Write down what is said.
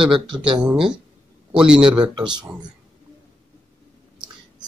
Vector क्या होंगे? Collinear vectors होंगे।